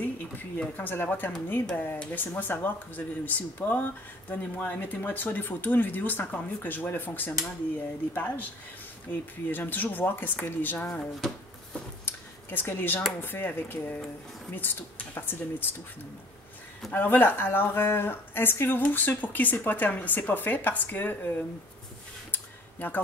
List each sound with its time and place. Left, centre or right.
0.0 s a woman's voice: left
10.9 s speech: centre
12.0 s a sound: left
13.2 s a woman's voice: left
16.9 s a woman's voice: left
22.3 s a sound: left